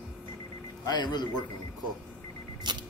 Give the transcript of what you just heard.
I ain't really working on the car.